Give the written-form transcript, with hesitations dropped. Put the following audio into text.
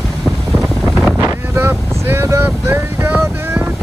Stand up, stand up. There you go, dude.